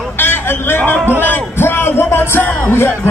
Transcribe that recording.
At Atlanta Black Pride, one more time. We had.